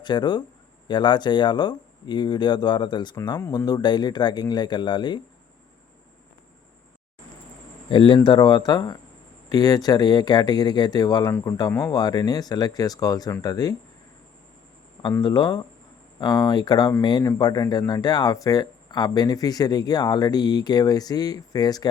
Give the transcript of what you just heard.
క్యాప్చరు ఎలా చేయాలో ఈ వీడియో ద్వారా తెలుసుకుందాం. ముందు డైలీ ట్రాకింగ్లోకి వెళ్ళాలి. వెళ్ళిన తర్వాత టీహెచ్ఆర్ ఏ కేటగిరీకి అయితే ఇవ్వాలనుకుంటామో వారిని సెలెక్ట్ చేసుకోవాల్సి ఉంటుంది. అందులో ఇక్కడ మెయిన్ ఇంపార్టెంట్ ఏంటంటే ఆ బెనిఫిషరీకి already eKYC face.